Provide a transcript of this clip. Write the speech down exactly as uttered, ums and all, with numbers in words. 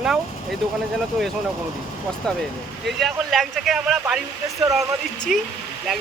নাও, এই দোকানে যেন কেউ এসো না কোনোদিন, পস্তাবে এলে। এই যে এখন ল্যাংচাকে আমরা বাড়ির উদ্দেশ্যে রওনা দিচ্ছি।